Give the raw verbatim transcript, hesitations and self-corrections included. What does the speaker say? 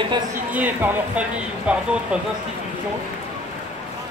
Est assigné par leur famille ou par d'autres institutions.